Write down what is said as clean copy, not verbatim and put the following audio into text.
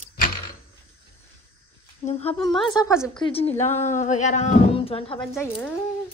नोंहाबो मा जाफाजोबखो दिनैलाय, आराम उन्दुनानै थाबानो जायो।